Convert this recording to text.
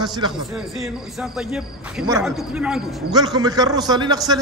السي الأخضر. إنسان زين وانسان طيب، كل اللي عنده كل ما عندوش. وقال لكم الكروسه اللي نغسلها.